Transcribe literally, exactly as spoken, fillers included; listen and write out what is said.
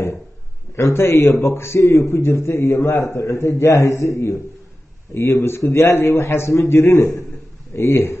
Cunto iyo boksyo iyo ku jirta iyo maaragtay cunto jaahisa iyo iyo buskudyaal iyo waxaas ma jirine. Iyo.